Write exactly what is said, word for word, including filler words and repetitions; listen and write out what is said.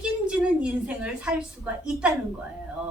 책임지는 인생을 살 수가 있다는 거예요.